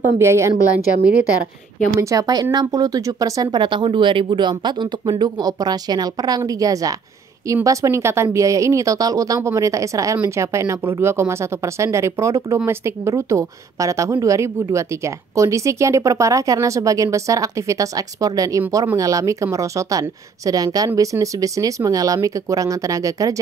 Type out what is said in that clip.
Pembiayaan belanja militer yang mencapai 67% pada tahun 2024 untuk mendukung operasional perang di Gaza. Imbas peningkatan biaya ini, total utang pemerintah Israel mencapai 62,1% dari produk domestik bruto pada tahun 2023. Kondisi kian diperparah karena sebagian besar aktivitas ekspor dan impor mengalami kemerosotan, sedangkan bisnis-bisnis mengalami kekurangan tenaga kerja.